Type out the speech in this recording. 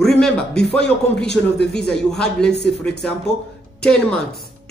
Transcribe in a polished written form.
Remember, before your completion of the visa, you had, let's say, for example, 10 months.